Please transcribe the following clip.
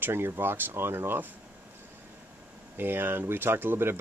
Turn your Vox on and off. And we talked a little bit